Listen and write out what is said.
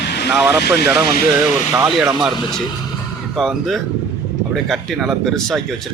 நான் வரப்போ இந்த இடம் வந்து ஒரு காலி இடமா இருந்துச்சு. இப்போ வந்து அப்படியே கட்டி நல்லா பெருசாக்கி வச்சுருக்காங்க.